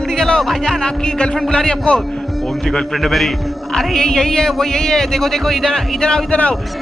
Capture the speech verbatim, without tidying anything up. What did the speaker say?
जल्दी चलो भाईजान, आपकी गर्लफ्रेंड बुला रही है आपको। कौन सी गर्लफ्रेंड है मेरी? अरे यही यही है, वो यही है, देखो देखो, इधर इधर आओ इधर आओ।